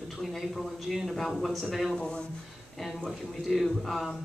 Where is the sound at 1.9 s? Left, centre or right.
Centre.